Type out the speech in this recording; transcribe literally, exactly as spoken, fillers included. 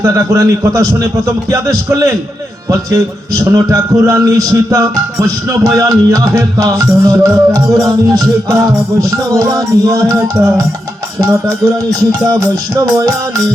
ঠাকুরানী কথা শুনে প্রথম কি আদেশ করলেন? বলছে, শোনো ঠাকুরানী সীতা বৈষ্ণবয়া নিয়া হেতা। শোনো ঠাকুরানী সীতা বৈষ্ণবয়া নিয়া হেতা। শোনো ঠাকুরানী সীতা বৈষ্ণবয়া।